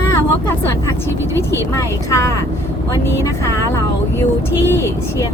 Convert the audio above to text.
พบกับสวนผักชีวิตวิถีใหม่ค่ะ วันนี้นะคะเราอยู่ที่เชียง